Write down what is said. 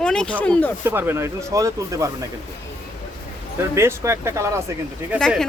অনেক সুন্দর। উঠতে পারবে না, এটা সহজে তুলতে পারবে না কিন্তু। এটার বেশ কয়েকটা কালার আছে কিন্তু, ঠিক আছে? দেখেন।